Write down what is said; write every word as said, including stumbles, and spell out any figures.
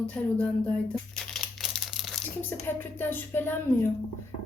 Otel odandaydım. Hiç kimse Patrick'ten şüphelenmiyor.